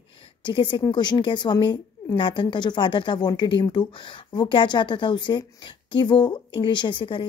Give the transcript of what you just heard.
ठीक है, second question क्या है, स्वामीनाथन था जो फादर था, wanted him to, वो क्या चाहता था उसे कि वो इंग्लिश ऐसे करे।